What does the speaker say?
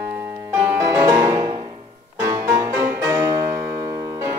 (no speech)